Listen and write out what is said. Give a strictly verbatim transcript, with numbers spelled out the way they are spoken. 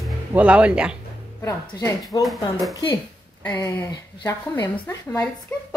Vou lá olhar. Pronto, gente, voltando aqui, é, já comemos, né? O marido esquentou.